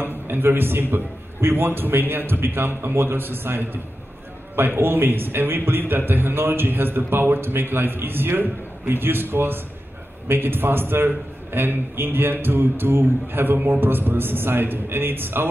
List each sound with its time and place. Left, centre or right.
0.0 s a man's voice: right